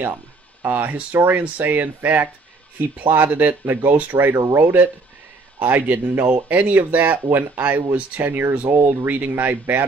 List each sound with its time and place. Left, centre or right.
0.7 s speech: right
3.6 s speech: right
3.9 s speech: right
7.6 s speech: right
8.2 s speech: right